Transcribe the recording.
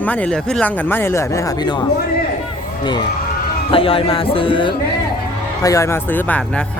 มาเรื่อยๆ ขึ้นลังกันมาเรื่อยๆ แม่ค่ะพี่น้อง นี่ ทยอยมาซื้อ ทยอยมาซื้อบัตรนะค